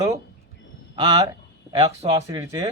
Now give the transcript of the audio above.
আর 180-র চেয়ে।